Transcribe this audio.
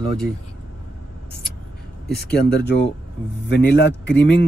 लो जी, इसके अंदर जो वनीला क्रीमिंग।